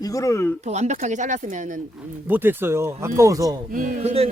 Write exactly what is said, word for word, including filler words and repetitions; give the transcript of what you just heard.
이거를 더 완벽하게 잘랐으면은 음. 못했어요. 아까워서. 근데.